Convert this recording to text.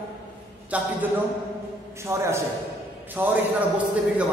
চাকরির জন্য শহরে আসে, শহরে এসে তারা বস্তিতে ভিড় জমায়।